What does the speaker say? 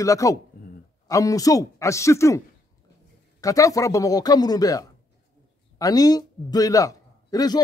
Lakaw, a musow, a sifinw, ka taa fara Bamakɔka minnu bɛ yan ani Doyila région.